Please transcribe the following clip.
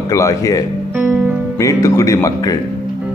மக்களாகிய மேட்டுக்குடி மக்கள்.